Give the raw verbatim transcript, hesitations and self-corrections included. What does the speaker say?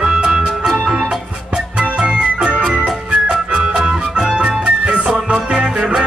Eso no tiene.